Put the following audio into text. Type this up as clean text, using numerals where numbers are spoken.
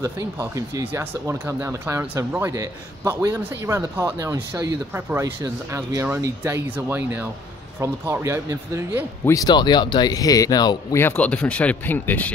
The theme park enthusiasts that want to come down to Clarence and ride it. But we're going to take you around the park now and show you the preparations as we are only days away now from the park reopening for the new year. We start the update here. Now, we have got a different shade of pink this year.